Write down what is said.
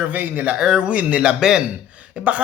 Nila Erwin, nila Ben. Eh baka